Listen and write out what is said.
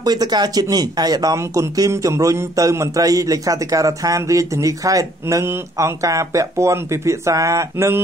វេទិកាជាតិនេះ ឯកឧត្តមគុណគឹមជំរុញទៅមន្ត្រីលេខាធិការដ្ឋានរាជធានីខេត្ត និងអង្គការពាក់ព័ន្ធពិភាក្សានិង